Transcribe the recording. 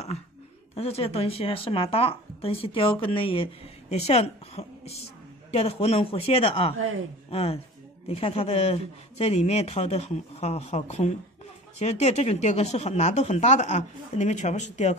啊，但是这个东西还是蛮大，东西雕工呢也像好雕的活龙活现的啊。哎。嗯，你看它的这里面掏的很好空，其实雕这种雕工是很难度很大的啊，这里面全部是雕。